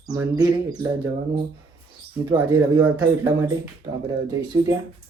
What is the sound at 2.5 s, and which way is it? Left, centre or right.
Speech, centre.